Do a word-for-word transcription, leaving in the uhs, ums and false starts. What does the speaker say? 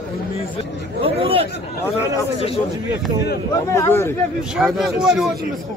أنا اللهم بارك. شحال؟